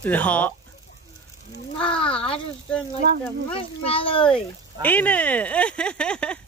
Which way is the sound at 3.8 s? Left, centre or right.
Centre.